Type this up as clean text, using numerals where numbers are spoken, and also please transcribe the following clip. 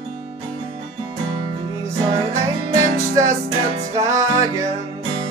Wie soll ein Mensch das ertragen?